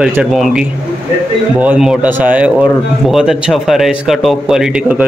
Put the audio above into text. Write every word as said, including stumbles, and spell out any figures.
Culture bomb की। बहुत मोटा सा है और बहुत अच्छा फर है इसका, टॉप क्वालिटी का।